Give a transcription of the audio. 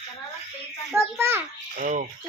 Papa. Oh.